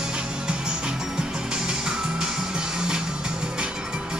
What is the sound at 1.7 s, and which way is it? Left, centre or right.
Music, centre.